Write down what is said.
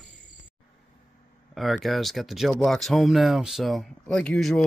Alright guys, got the Jelblox home now, so like usual,